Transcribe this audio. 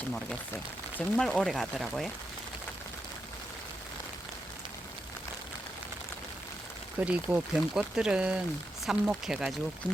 모르겠어요. 정말 오래 가더라고요. 그리고 병꽃들은 삽목해가지고.